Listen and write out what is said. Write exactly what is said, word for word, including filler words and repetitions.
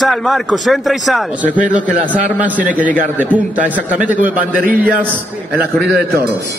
Sal, Marcos, entra y sal. Os recuerdo que las armas tienen que llegar de punta, exactamente como banderillas en la corrida de toros.